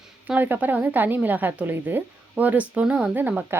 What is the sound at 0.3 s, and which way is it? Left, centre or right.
A woman's voice, right.